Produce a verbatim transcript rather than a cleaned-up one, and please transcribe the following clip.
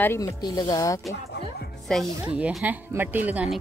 सारी मिट्टी लगा के सही किए हैं। मिट्टी लगाने।